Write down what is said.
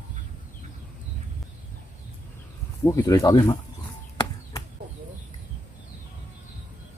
Wah, gitu dari kabeh, Mak.